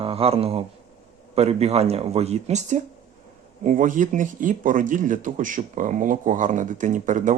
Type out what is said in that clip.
Гарного перебігання вагітності у вагітних і породіль для того, щоб молоко гарно дитині передавалося.